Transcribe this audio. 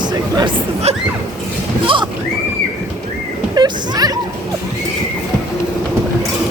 Eşekler size. Eşek.